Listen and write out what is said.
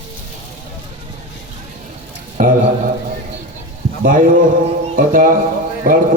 હાલ ભાઈઓ હતા બાળકો.